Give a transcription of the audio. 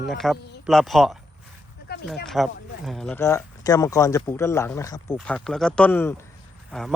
นะครับปลาเพาะ นะครับแล้วก็แก้วมังกรจะปลูกด้านหลังนะครับ ปลูกผักแล้วก็ต้น